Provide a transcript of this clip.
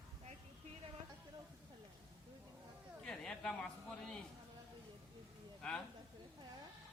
তাই ফির আবার ডাক্তারের ওষুধ খেলাম 2 দিন। কে রে, একটা মাছ পড়েনি? হ্যাঁ। খায়া।